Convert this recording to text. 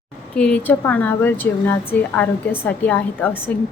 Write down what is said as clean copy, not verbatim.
केळीच्या पानावर जेवणाचे आरोग्यासाठी आहेत असंख्य.